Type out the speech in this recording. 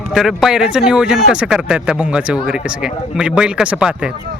तर पायऱ्याचं नियोजन कसं करतायत त्या भुंगाचं वगैरे कसं काय, म्हणजे बैल कसं पाहतायत?